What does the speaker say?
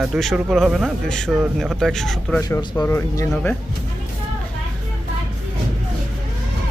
200-র উপর হবে না, 200 হয়তো 170-80 horse power engine হবে।